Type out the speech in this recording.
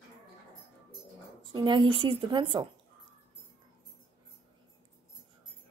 See, now he sees the pencil.